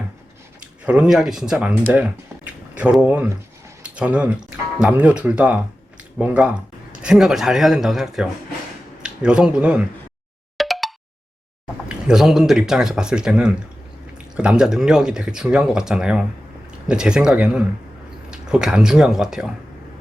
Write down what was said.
결혼 이야기 진짜 많은데 결혼 저는 남녀 둘 다 뭔가 생각을 잘 해야 된다고 생각해요. 여성분들 입장에서 봤을 때는 그 남자 능력이 되게 중요한 것 같잖아요. 근데 제 생각에는 그렇게 안 중요한 것 같아요.